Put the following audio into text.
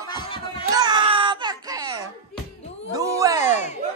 No, perché? Due.